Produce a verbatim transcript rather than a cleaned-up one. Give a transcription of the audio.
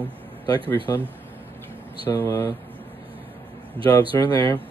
That could be fun. So, uh, jobs are in there.